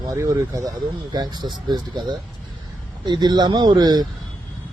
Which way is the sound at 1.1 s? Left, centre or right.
Right.